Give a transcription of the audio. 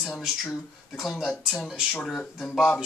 Tim is true. The claim that Tim is shorter than Bob is